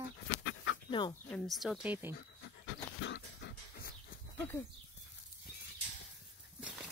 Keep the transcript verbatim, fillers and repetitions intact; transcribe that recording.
No, I'm still taping. Okay.